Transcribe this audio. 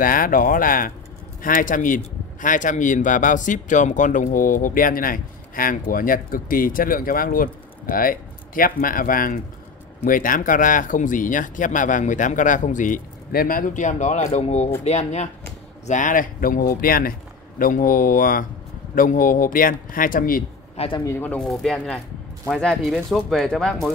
Giá đó là 200.000, 200.000 và bao ship cho một con đồng hồ hộp đen như này. Hàng của Nhật cực kỳ chất lượng cho bác luôn. Đấy, thép mạ vàng 18 carat không dỉ nhá, thép mạ vàng 18 carat không dỉ. Lên mã giúp cho em đó là đồng hồ hộp đen nhá. Giá đây, đồng hồ hộp đen này, đồng hồ hộp đen 200.000, 200.000 con đồng hồ hộp đen như này. Ngoài ra thì bên shop về cho bác một.